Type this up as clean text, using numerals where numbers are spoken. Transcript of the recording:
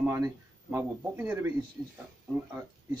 ꯃꯥꯅꯤ꯫ ꯃꯥꯕꯨ ꯄꯣꯛꯃꯤꯟꯅꯔꯤꯕ